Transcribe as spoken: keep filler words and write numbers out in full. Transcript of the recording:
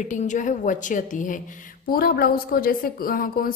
Fitting जो है वो अच्छी आती है। पूरा ब्लाउज को जैसे कौन।